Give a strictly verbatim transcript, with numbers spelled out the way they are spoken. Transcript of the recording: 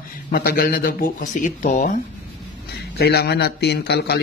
Matagal na daw po kasi ito. Kailangan natin kalkalin.